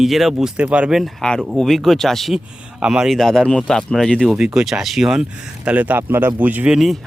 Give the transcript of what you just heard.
নিজেরা বুঝতে পারবেন। আর অভিজ্ঞ চাষি, আমার এই দাদার মতো আপনারা যদি অভিজ্ঞ চাষি হন তাহলে তো আপনারা বুঝবেনই।